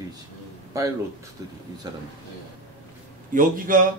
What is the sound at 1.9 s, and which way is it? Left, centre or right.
Speech, centre.